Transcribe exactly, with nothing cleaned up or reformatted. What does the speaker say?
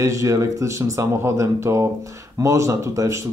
Jeździ elektrycznym samochodem, to można tutaj w